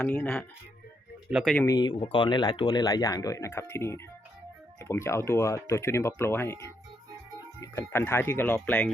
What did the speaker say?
ณนี้นะฮะ แล้วก็ยังมีอุปกรณ์หลาย ๆ ตัวหลาย ๆ อย่างด้วยนะครับ ที่นี่ เดี๋ยวผมจะเอาตัวชุดนี้มาโปรให้ พันท้ายที่ก็รอแปลง